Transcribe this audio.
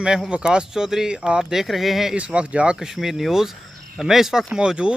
मैं हूं वकास चौधरी, आप देख रहे हैं इस वक्त जाग कश्मीर न्यूज़। मैं इस वक्त मौजूद।